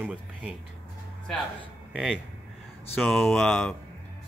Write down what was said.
With paint. What's happening? Hey, so.